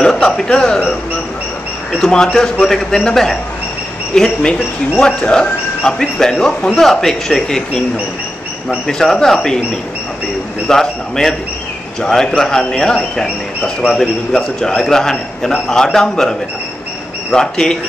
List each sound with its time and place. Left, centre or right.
0.0 s a man's voice: centre
2.6 s a man's voice: centre